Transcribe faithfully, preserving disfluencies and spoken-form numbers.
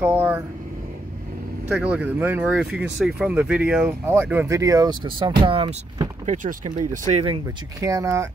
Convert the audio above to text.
Car. Take a look at the moonroof. You can see from the video. I like doing videos because sometimes pictures can be deceiving, but you cannot.